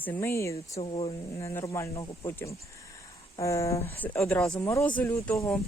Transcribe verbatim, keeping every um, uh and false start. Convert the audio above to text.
Зими, і цього ненормального потім е, одразу морозу лютого.